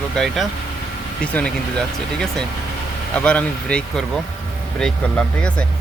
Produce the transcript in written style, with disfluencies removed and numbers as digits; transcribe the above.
গাড়িটা পিছনে কিন্তু যাচ্ছে, ঠিক আছে। আবার আমি ব্রেক করব, ব্রেক করলাম, ঠিক আছে।